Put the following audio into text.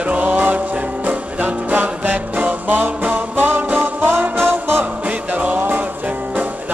Roger, don't you coming back no more, no more, no more, no more. Hit the road, Jack.